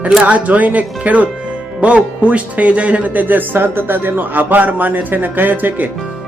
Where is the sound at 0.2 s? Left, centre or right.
Right.